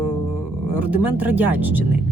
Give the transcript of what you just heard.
рудимент радянщини.